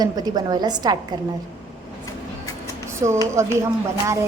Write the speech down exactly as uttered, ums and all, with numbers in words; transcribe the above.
गणपती बनवायला स्टार्ट करणार. सो अभी हम बना रहे.